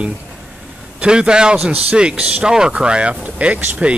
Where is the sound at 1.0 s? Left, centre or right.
Centre.